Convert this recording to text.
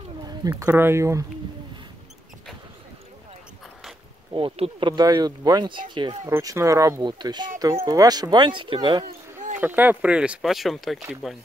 Микрорайон. О, тут продают бантики ручной работы. Это ваши бантики, да? Какая прелесть. Почем такие бантики?